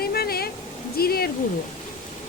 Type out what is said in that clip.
পরিমাণে জিরের গুঁড়ো।